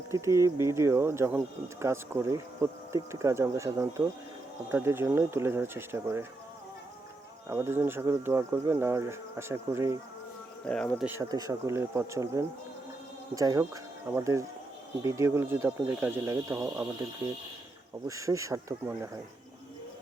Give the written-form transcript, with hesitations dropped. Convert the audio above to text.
প্রতিটি ভিডিও যখন কাজ করি, প্রত্যেকটি কাজ আমরা সাধারণত আপনাদের জন্যই তুলে ধরার চেষ্টা করি। আমাদের জন্য সকলে দোয়া করবেন, আর আশা করি আমাদের সাথে সকলে পথ চলবেন। যাই হোক, আমাদের ভিডিওগুলো যদি আপনাদের কাজে লাগে তো আমাদেরকে অবশ্যই সার্থক মনে হয়।